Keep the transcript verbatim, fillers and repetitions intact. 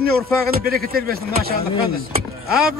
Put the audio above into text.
Ұрпағını берекеттер берсін, машалла. Қаны.